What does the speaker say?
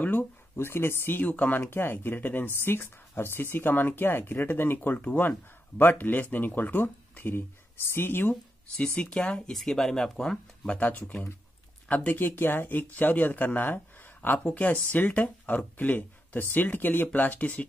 W, उसके लिए CU का मान क्या है ग्रेटर देन 6 और CC का मान क्या है greater than equal to 1 but less than equal to 3। CU CC क्या है इसके बारे में आपको हम बता चुके हैं। अब देखिए क्या है, एक चार याद करना है आपको, क्या है सिल्ट और क्ले। तो सिल्ट के लिए प्लास्टिसिटी।